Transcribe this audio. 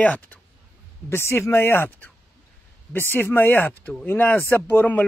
يهبطوا بالسيف، ما يهبطوا بالسيف، ما يهبطوا. ينعل زبور.